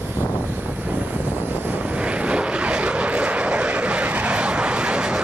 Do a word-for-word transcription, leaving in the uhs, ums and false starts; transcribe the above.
(no speech)